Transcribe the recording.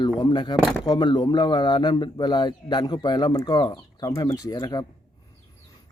หลวมนะครับ พอมันหลวมแล้วเวลานั้นเวลาดันเข้าไปแล้วมันก็ทำให้มันเสียนะครับ